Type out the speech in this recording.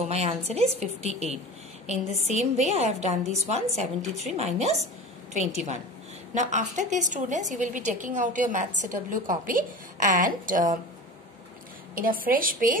My answer is 58. In the same way, I have done this one, 73 minus 21. Now after this, students, you will be taking out your MathsW copy and in a fresh page,